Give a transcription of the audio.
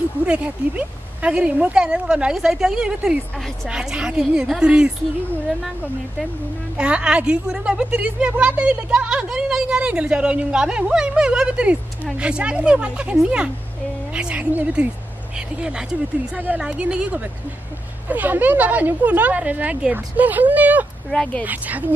Kikure ketib ak kirimut kainet ko konwakit saiti akinye Beatrice. Acha akinye Beatrice. Kikikurenan kong'eten ngunon. Kikurenan Beatrice, mebwate ile angenin akinye aren kele chorwenyun kameng'ung imoi ko Beatrice. Acha akinye iwalake nia. Acha akinye Beatrice. Kelach Beatrice ak kelach kit nekikobek. Amen akanyu nguno. Kibore ragged. Lel ak neo. Ragged. Acha akinye.